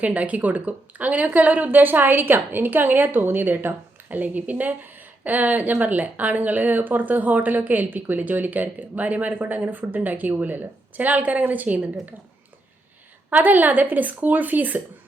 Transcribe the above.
ഉണ്ടാക്കി കൊടുക്കും. അങ്ങനെയൊക്കെയുള്ള ഒരു ഉദ്ദേശമായിരിക്കാം, എനിക്ക് അങ്ങനെയാണ് തോന്നിയത് കേട്ടോ. അല്ലെങ്കിൽ പിന്നെ ഞാൻ പറഞ്ഞില്ലേ, ആണുങ്ങൾ പുറത്ത് ഹോട്ടലൊക്കെ ഏൽപ്പിക്കൂലേ ജോലിക്കാർക്ക്, ഭാര്യമാരെ കൊണ്ട് അങ്ങനെ ഫുഡ് ഉണ്ടാക്കി പോകില്ലല്ലോ. ചില ആൾക്കാരങ്ങനെ ചെയ്യുന്നുണ്ട് കേട്ടോ. അതല്ലാതെ പിന്നെ സ്കൂൾ ഫീസ്.